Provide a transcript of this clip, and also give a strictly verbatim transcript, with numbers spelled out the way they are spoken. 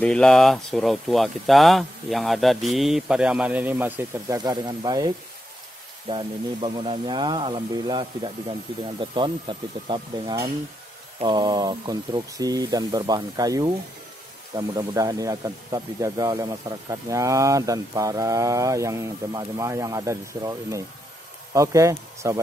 Alhamdulillah, surau tua kita yang ada di Pariaman ini masih terjaga dengan baik. Dan ini bangunannya alhamdulillah tidak diganti dengan beton, tapi tetap dengan uh, konstruksi dan berbahan kayu. Dan mudah-mudahan ini akan tetap dijaga oleh masyarakatnya dan para yang jemaah-jemaah yang ada di surau ini. Oke, sahabat.